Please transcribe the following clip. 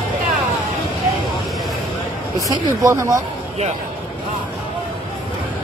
Did Tank just blow him up? Yeah.